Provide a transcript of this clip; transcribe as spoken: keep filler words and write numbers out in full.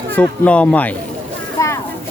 ซุปหน่อใหม่ เจ้า